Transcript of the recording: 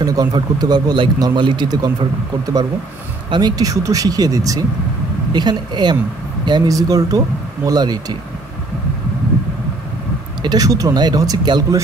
Convert করতে পারবো, like নর্মালিটিতে convert করতে পারবো। আমি একটি সূত্র শিখিয়ে দিচ্ছি। এখানে M is equal to molarity, এটা সূত্র না, এটা হচ্ছে ক্যালকুলেশন।